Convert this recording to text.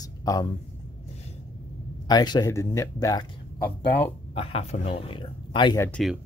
I actually had to nip back about a half a millimeter. I had to.